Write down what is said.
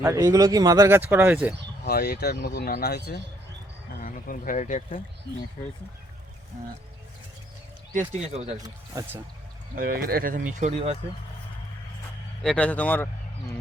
আর এইগুলো কি মাদার গাছ করা হয়েছে? হয়, এটা নতুন আনা হয়েছে, নতুন ভ্যারাইটি একটা নিয়ে আসা হয়েছে, টেস্টিংয়ে চলছে আর কি। আচ্ছা। আর এটা হচ্ছে মিশরীয় আছে, এটা আছে তোমার।